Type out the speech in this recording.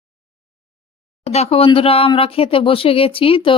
দেখো বন্ধুরা, আমরা খেতে বসে গেছি। তো।